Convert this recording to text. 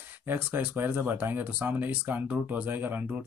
X का square जब हटाएंगे तो सामने इसका अंडर रूट हो जाएगा, अंडर रूट।